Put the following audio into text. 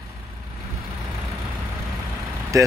Der